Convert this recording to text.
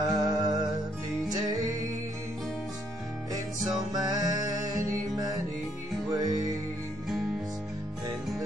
Happy days in so many, many ways. In the